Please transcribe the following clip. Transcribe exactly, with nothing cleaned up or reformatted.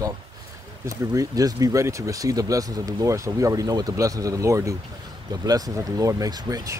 So just be re- just be ready to receive the blessings of the Lord. So we already know what the blessings of the Lord do. The blessings of the Lord makes rich.